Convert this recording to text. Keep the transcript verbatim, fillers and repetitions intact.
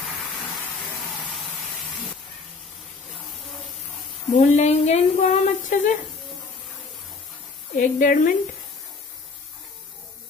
भून लेंगे इनको हम अच्छे से एक डेढ़ मिनट।